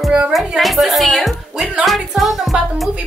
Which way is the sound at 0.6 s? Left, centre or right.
Centre.